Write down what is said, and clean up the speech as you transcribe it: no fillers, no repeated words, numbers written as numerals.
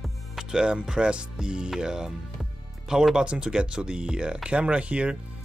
Press the power button to get to the camera here.